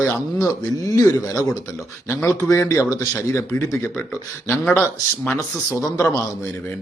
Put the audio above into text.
അങ്ങ് വലിയൊരു വില കൊടുത്തല്ലോ. ഞങ്ങൾക്ക് വേണ്ടി അവിടുത്തെ ശരീരം പീഡിപ്പിക്കപ്പെട്ടു. ഞങ്ങളുടെ മനസ്സ് സ്വതന്ത്രമാകുന്നതിന് വേണ്ടി.